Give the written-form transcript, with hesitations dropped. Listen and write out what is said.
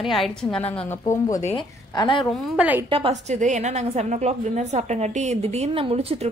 ஆயிடுச்சுங்க நாங்கள் அங்கே போகும்போதே. ஆனால் ரொம்ப லைட்டாக பசிச்சுது. ஏன்னா நாங்கள் 7 o'clock dinner சாப்பிட்டங்காட்டி திடீர்னு முழிச்சிட்டு.